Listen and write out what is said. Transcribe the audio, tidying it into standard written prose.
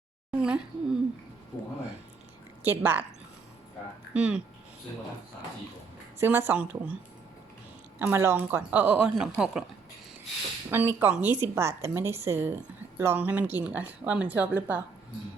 นะ ถุงเท่าไหร่ 7 บาท กะ อืม ซื้อมาสักสามสี่ถุง ซื้อมาสองถุง เอามาลองก่อน โอ้โอ้โอ้หนมหกหรอมันมีกล่อง20 บาทแต่ไม่ได้ซื้อ ลองให้มันกินก่อน ว่ามันชอบหรือเปล่า อืม